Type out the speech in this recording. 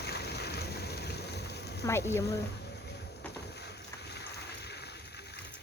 ไม่เอี่ยมเลย